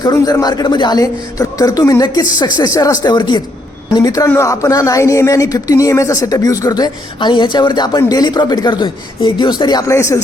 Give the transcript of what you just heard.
करून जर मार्केटमध्ये आले तर तुम्ही नक्कीच सक्सेसच्या रस्त्यावरती येत. आणि मित्रांनो, आपण हा 9 EMA आणि 15 EMAचा सेटअप यूज करतोय आणि ह्याच्यावरती आपण डेली प्रॉफिट करतोय. एक दिवस तरी आपला SL.